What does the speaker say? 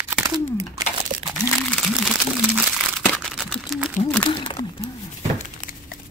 Oh my god.